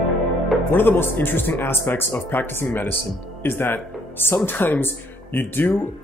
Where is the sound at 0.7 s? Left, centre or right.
Left.